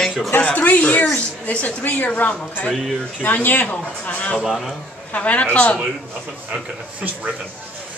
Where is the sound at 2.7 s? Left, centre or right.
Centre.